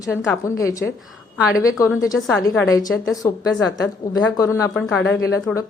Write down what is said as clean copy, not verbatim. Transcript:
छान कापून घ्यायचे. आडवे करून त्याच्या साली काढायच्या, त्या सोप्या जातात. उभ्या करून आपण काढायला गेला थोडं.